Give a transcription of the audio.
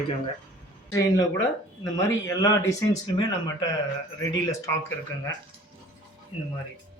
கிடைக்குங்க. ட்ரெயினில் கூட இந்த மாதிரி எல்லா டிசைன்ஸ்லையுமே நம்மகிட்ட ரெடியில் ஸ்டாக் இருக்குங்க. இந்த மாதிரி.